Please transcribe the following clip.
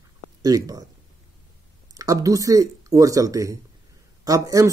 एक बात। अब दूसरे ओर चलते हैं। अब m।